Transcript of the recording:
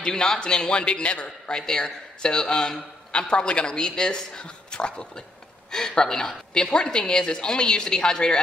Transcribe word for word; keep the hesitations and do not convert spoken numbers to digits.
Do nots and then one big never right there. So um, I'm probably gonna read this. Probably. Probably not. The important thing is, is only use the dehydrator.